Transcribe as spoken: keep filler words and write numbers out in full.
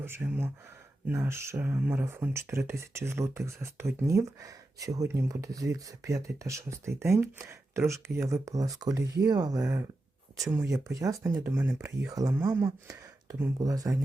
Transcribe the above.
Продовжуємо наш е, марафон чотири тисячі злотих за сто днів. Сьогодні буде звіт за п'ятий та шостий день. Трошки я випала з колії, але цьому є пояснення. До мене приїхала мама, тому була зайнята.